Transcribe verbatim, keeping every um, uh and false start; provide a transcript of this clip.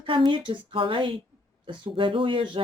Mieczy z kolei sugeruje, że